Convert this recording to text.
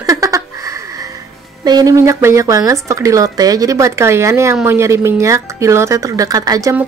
Nah, ini minyak banyak banget stok di Lotte. Jadi buat kalian yang mau nyari minyak di Lotte terdekat aja.